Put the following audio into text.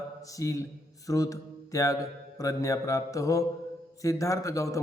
शील, श्रुत, त्याग, प्रज्ञा प्राप्त हो। सिद्धार्थ गौतम।